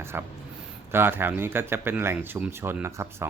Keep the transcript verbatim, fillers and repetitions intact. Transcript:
นะครับ ก็แถวนี้ก็จะเป็นแหล่งชุมชนนะครับสอง